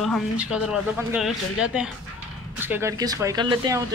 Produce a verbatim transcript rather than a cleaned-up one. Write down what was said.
हम इसका दरवाज़ा बंद करके चल जाते हैं, उसके घर की सफाई कर लेते हैं।